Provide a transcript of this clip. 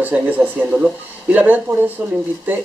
Años haciéndolo. Y la verdad por eso lo invité.